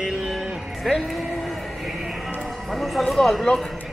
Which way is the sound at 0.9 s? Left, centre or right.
Centre.